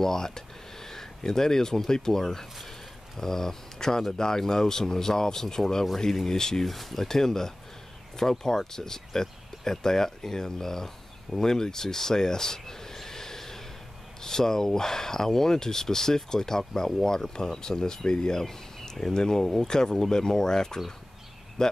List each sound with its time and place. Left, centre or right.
0.0 s a sound: centre
1.9 s speech: centre
6.6 s speech: centre
7.0 s speech: centre
18.4 s speech: centre